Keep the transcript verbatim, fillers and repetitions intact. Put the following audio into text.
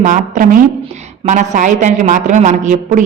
మాత్రమే, మన సాయి తండ్రి మాత్రమే మనకి ఎప్పుడు.